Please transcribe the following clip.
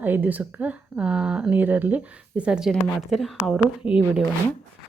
5 ದಿವ್ಸಕ್ಕೆ ನೀರಲ್ಲಿ ವಿಸರ್ಜನೆ ಮಾಡ್ತೀರ, ಅವರು ಈ ವಿಡಿಯೋವನ್ನು.